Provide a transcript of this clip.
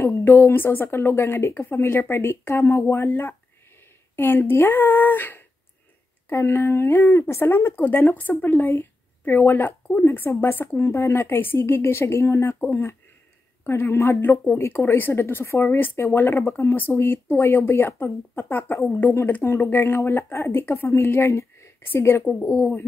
Og dong sa usa ka lugar nga di ka familiar para di ka mawala. And yeah, kanang yeah, pasalamat ko dana ko sa balay. Pero wala ko nagsaba sa kong bana kay sige gyud siya ingon nako nga kanang mahadlok ko ikaw ra isa dadto sa forest kay wala ra ba ka masuhito, ayaw baya pagpataka og dong dadtong lugar nga wala ka, di ka familiar niya. Kasi ra ko oo.